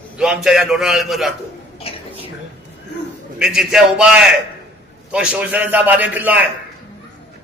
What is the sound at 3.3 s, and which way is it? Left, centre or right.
A man's voice, centre.